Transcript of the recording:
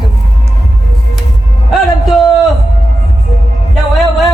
એ રમતો, લે ઓય ઓય.